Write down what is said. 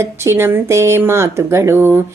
ಅಚ್ಚಿನಂತೆ ಮಾತುಗಳು.